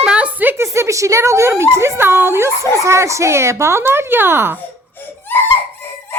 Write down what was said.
Ben sürekli size bir şeyler alıyorum. İkiniz de ağlıyorsunuz her şeye. Banu Alya.